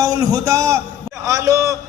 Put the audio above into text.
হুদা আলো।